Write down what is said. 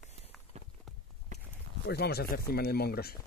Pues vamos a hacer cima en el Montgròs.